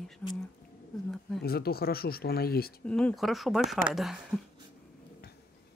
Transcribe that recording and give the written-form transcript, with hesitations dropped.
Конечно, у меня знатная. Зато хорошо, что она есть. Ну, хорошо, большая, да.